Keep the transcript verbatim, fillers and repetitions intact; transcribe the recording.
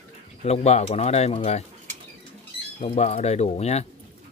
Lông bợ của nó đây mọi người. Lông bợ đầy đủ nhá.